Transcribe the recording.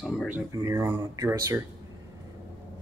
Somewhere's up in here on the dresser.